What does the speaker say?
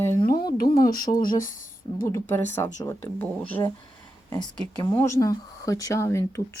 Ну, думаю, що вже буду пересаджувати, бо вже скільки можна, хоча він тут.